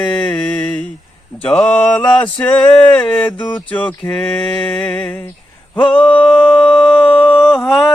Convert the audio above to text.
জল আসে দু চোখে। হো।